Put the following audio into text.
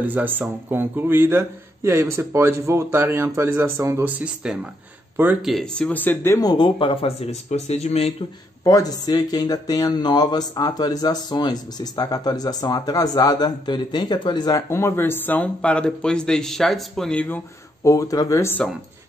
Atualização concluída, e aí você pode voltar em atualização do sistema. Porque se você demorou para fazer esse procedimento, pode ser que ainda tenha novas atualizações. Você está com a atualização atrasada, então ele tem que atualizar uma versão para depois deixar disponível outra versão.